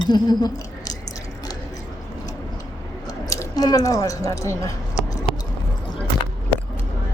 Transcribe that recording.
มันอร่อยขนาดนี้นะ